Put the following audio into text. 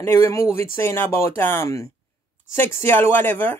And they remove it saying about sexual whatever.